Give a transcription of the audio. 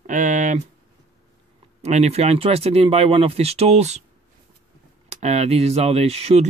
And if you are interested in buying one of these tools, this is how they should